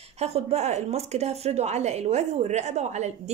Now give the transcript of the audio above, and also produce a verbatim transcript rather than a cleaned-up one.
هاخد بقى الماسك ده هفرده على الوجه والرقبة وعلى الايدين.